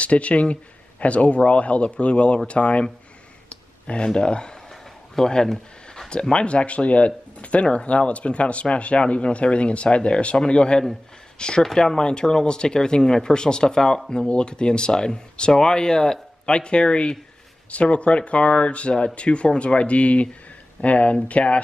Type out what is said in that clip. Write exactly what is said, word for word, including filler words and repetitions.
Stitching has overall held up really well over time. And uh, go ahead and mine's actually uh, thinner now that's been kind of smashed down even with everything inside there. So I'm gonna go ahead and strip down my internals, take everything, my personal stuff out, and then we'll look at the inside. So I, uh, I carry several credit cards, uh, two forms of I D, and cash.